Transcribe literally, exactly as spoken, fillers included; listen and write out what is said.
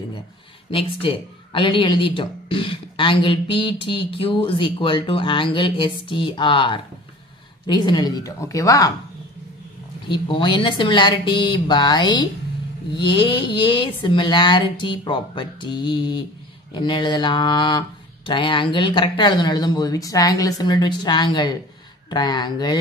Next already எழுதிட்டோம் angle P T Q is equal to angle S T R reason எழுதிட்டோம் ஓகேவா இப்போ என்ன similarity by A A similarity property என்ன எழுதலாம் ட்ரையாங்கிள் கரெக்டாக எழுதணும் எழுதும்போது which triangle similar to which triangle triangle.